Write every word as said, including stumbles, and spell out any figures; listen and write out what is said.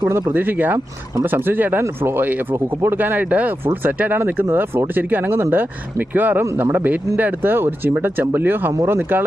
ഇവിടുന്ന് പ്രതീക്ഷിക്കാം. നമ്മുടെ ശംസി ചേട്ടൻ ഫ്ലോ ഹുക്കപ്പ് കൊടുക്കാനായിട്ട് ഫുൾ സെറ്റായിട്ടാണ് നിൽക്കുന്നത്. ഫ്ലോട്ട് ശരിക്കും അനങ്ങുന്നുണ്ട്. മിക്കവാറും നമ്മുടെ ബെയ്റ്റിന്റെ അടുത്ത് ഒരു ചിമിട്ട ചെമ്പല്ലിയോ ഹമൂറോ നിൽക്കാനുള്ള.